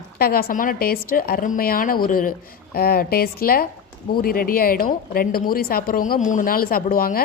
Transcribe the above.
அட்டகாசமான டேஸ்ட்டு, அருமையான ஒரு டேஸ்ட்டில் பூரி ரெடி ஆகிடும். 2 பூரி சாப்பிட்றவங்க 3 நாள் சாப்பிடுவாங்க.